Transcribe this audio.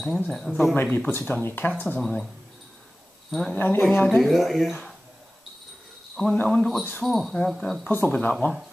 Thing, is it? I thought maybe you put it on your cat or something. Any idea? Do that, yeah. I wonder what it's for. I'm puzzled with that one.